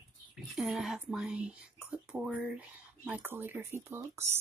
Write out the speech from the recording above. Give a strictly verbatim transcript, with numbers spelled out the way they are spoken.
And then I have my clipboard, my calligraphy books.